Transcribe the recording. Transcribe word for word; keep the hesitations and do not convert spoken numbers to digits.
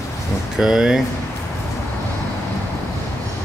Ok.